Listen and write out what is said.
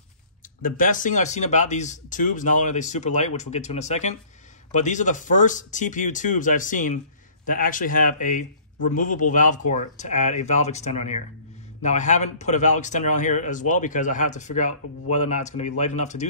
The best thing I've seen about these tubes, not only are they super light, which we'll get to in a second, but these are the first TPU tubes I've seen that actually have a removable valve core to add a valve extender on here. Now, I haven't put a valve extender on here as well because I have to figure out whether or not it's going to be light enough to do.